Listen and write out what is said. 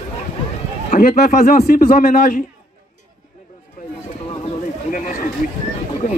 A gente vai fazer uma simples homenagem.